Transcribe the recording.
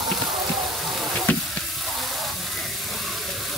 (no speech)